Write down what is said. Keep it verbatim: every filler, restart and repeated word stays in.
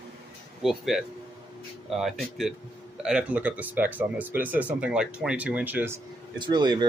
will fit. Uh, I think that I'd have to look up the specs on this, but it says something like twenty-two inches. It's really a very